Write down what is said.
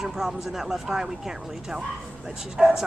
problems in that left eye. We can't really tell, but she's got some.